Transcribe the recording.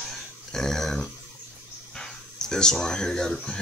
And this one right here got